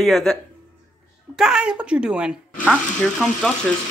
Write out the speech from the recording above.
Yeah, that... Guys, what you doing? Huh? Here comes Duchess.